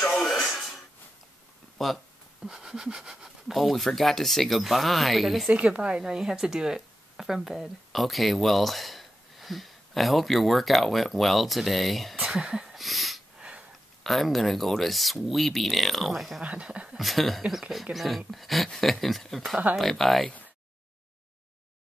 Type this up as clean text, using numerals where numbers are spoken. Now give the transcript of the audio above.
What? Oh, we forgot to say You forgot to goodbye. say goodbye. Now you have to do it from bed. Okay, well, I hope your workout went well today. I'm going to go to sleepy now. Oh my god. Okay, good night. Bye. Bye-bye.